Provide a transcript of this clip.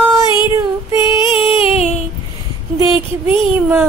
রূপে দেখবি মা।